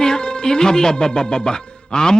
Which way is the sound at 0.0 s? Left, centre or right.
Left.